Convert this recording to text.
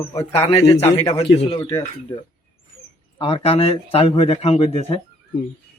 ওই কানে যে চাবিটা ভরে দিয়েছিল ওইটা আমার কানে চাবি ভরে দিয়ে খাম করে দিয়েছে।